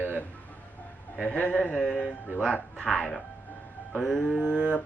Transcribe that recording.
ดิน เฮ้หรือว่าถ่ายแบบ ปึ๊บ